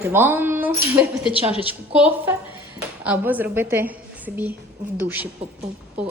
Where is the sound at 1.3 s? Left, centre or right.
Left.